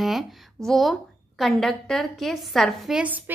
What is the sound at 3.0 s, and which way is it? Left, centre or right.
Speech, right.